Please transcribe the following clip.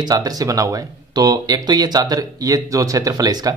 चादर से बना हुआ है। तो एक तो ये चादर, ये जो क्षेत्रफल है इसका।